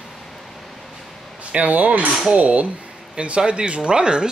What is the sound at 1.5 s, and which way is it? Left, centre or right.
Speech, right.